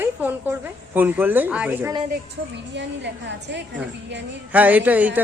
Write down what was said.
Phone করবে। Phone করলেই হয়ে যাবে। আর এখানে দেখছো বিরিয়ানি লেখা আছে, এখানে বিরিয়ানির হ্যাঁ, এটা।